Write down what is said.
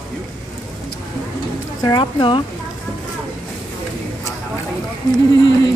Sarap, no?